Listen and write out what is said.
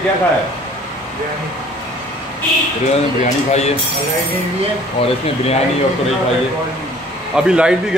क्या खाया? रिया ने बिरयानी खाई है और इसने बिरयानी और तुरई खाई है। अभी लाइट भी।